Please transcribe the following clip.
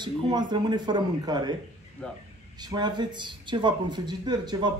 Și cum ați rămâne fără mâncare? Da. Și mai aveți ceva pe frigider, ceva.